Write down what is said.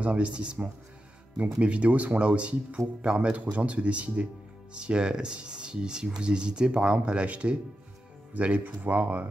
Investissements. Donc mes vidéos sont là aussi pour permettre aux gens de se décider. Si vous hésitez par exemple à l'acheter, vous allez pouvoir.